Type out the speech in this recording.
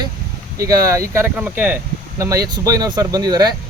ಈಗ ಈ ಕಾರ್ಯಕ್ರಮಕ್ಕೆ ನಮ್ಮ ಎಚ್ ಸುಬ್ಬಯ್ಯನವರು ಸರ್ ಬಂದಿದ್ದಾರೆ.